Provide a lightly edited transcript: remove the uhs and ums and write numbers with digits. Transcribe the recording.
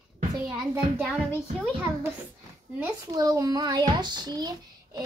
So yeah, and then down over here we have this Miss Little Maya. She